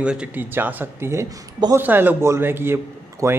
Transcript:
USDT जा सकती है। बहुत सारे लोग बोल रहे हैं कि ये कॉइन।